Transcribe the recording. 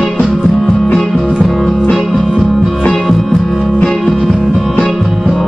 (no speech)